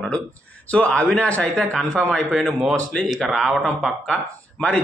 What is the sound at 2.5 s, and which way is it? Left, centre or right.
Speech, centre.